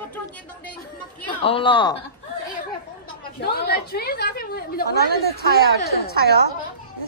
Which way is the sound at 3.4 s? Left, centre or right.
Left.